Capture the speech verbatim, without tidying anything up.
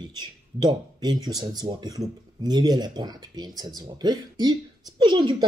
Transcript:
Do pięciuset złotych lub niewiele ponad pięćset złotych i sporządził